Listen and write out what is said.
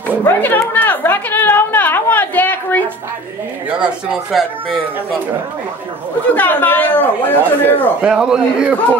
Break it on up. Rocking it on up. I want a daiquiri. Y'all got to sit on side the bed or something. What you got, Mike? Why y'all turn the air off? Man, hold on your earphone.